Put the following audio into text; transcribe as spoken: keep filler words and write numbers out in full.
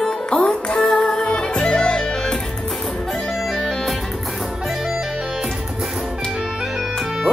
Otha.